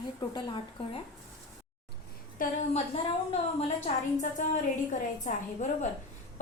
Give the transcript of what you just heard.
Total 8 कळ्या. तर मधला राऊंड मला 4 इंचाचा रेडी करायचा आहे, बरोबर.